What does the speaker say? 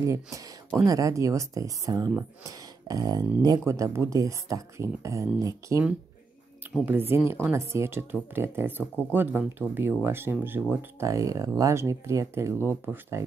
Ona radije ostaje sama nego da bude s takvim nekim u blizini. Ona siječe to prijateljstvo. Kogod vam to bio u vašem životu, taj lažni prijatelj, lopov, šta je.